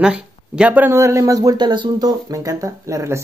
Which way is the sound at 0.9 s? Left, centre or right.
Right.